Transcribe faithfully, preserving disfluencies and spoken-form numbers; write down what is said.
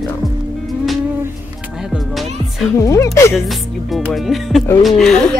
Now? Mm, I have a lot. There's this Igbo one. Oh.